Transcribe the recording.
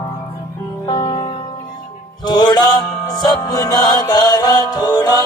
थोड़ा सपना तारा थोड़ा।